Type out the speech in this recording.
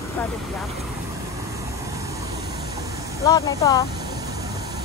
ปลาดุกยักษ์ รอดไหมจอ?